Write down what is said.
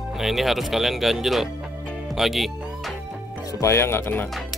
Nah, ini harus kalian ganjel lagi supaya nggak kena.